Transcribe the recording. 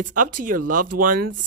It's up to your loved ones.